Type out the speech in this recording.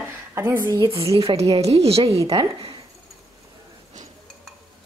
غادي نزيت الزليفه ديالي جيدا.